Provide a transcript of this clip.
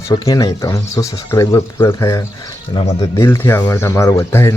કે નહીં, 300 સબસ્ક્રાઈબર પૂરા થયા, એના માટે દિલથી આભાર તમારો બધાયનો.